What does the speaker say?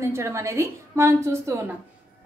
అనేది మనం చూస్తూ ఉన్నాం.